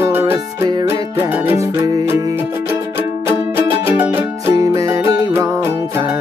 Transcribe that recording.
For a spirit that is free. Too many wrong turns.